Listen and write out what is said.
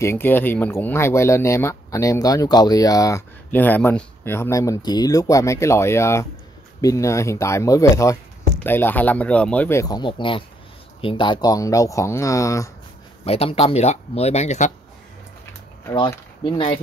Kiện kia thì mình cũng hay quay lên em á, anh em có nhu cầu thì liên hệ mình. Thì hôm nay mình chỉ lướt qua mấy cái loại pin hiện tại mới về thôi. Đây là 25R mới về khoảng 1.000, hiện tại còn đâu khoảng 700-800 gì đó mới bán cho khách. Rồi pin này.